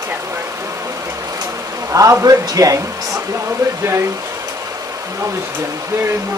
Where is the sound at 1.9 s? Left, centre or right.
Right.